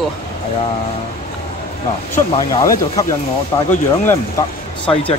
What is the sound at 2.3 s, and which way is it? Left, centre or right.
Speech, centre.